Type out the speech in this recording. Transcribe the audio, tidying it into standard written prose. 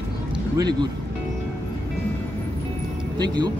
Really good. Thank you.